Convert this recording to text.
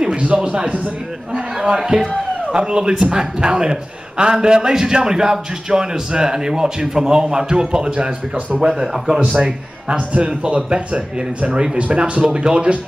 Which is always nice to see. All right, kid, having a lovely time down here. And ladies and gentlemen, if you have just joined us and you're watching from home, I do apologise because the weather, I've got to say, has turned for the better here in Tenerife. It's been absolutely gorgeous.